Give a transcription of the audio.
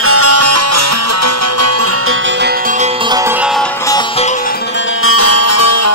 (no speech)